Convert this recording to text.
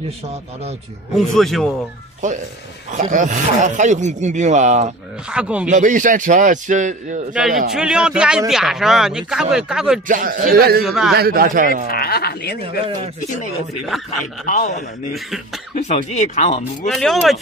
一杀打了九。公司行不？还有工兵吗？还工兵？那边一山车去，那去两点一点上，你赶快赶快去吧。咱是咋车啊？连那个手机那个嘴巴太高了，那手机一砍我们不。那两个。